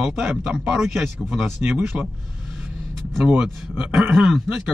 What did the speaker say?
Болтаем. Там пару часиков у нас с ней вышло. Вот. Знаете, как